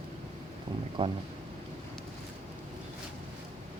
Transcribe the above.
ถมไปก่อนครับ